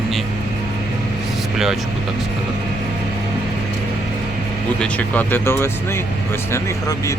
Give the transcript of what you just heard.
Сплячку, так сказати. Буде чекати до весни, весняних робіт.